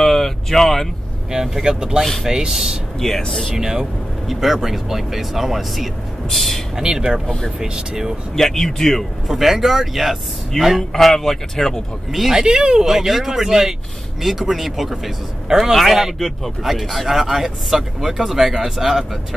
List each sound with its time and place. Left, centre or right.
0.0 s speech: centre
1.3 s speech: centre
3.0 s speech: centre
3.5 s speech: centre
4.3 s speech: centre
6.8 s speech: centre
8.4 s speech: centre
9.3 s speech: centre
10.8 s speech: centre
12.1 s speech: centre
12.4 s speech: right
12.8 s speech: centre